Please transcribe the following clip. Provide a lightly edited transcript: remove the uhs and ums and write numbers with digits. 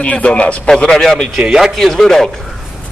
Do nas. Pozdrawiamy cię. Jaki jest wyrok?